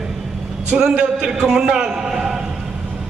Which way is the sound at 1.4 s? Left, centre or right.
Centre.